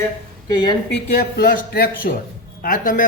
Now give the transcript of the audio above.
કે NPK plus ટ્રેક્સોર આ તમે.